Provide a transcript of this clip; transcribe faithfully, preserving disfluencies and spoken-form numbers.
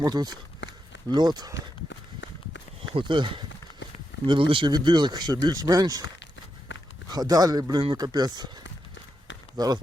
Тут льот. Оце невеличкий відрізок ще більш-менш. А далі, блін, ну капець. Зараз.